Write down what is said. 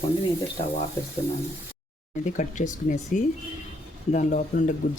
నేనైతే స్టవ్ ఆపేస్తున్నాను. ఇది కట్ చేసుకునేసి దాని లోపల ఉండే గుజ్జు.